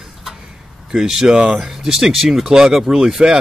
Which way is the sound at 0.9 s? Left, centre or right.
Centre.